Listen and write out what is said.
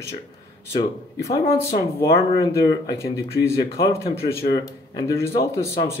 So if I want some warm render, I can decrease the color temperature and the result is something.